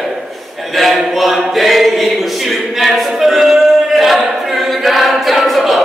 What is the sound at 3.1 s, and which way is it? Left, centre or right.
Choir, centre.